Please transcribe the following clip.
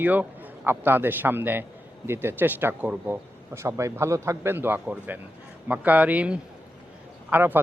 আপনাদের সামনে দিতে চেষ্টা করব। সবাই ভালো থাকবেন, দোয়া করবেন। মাকারিম আরাফাত।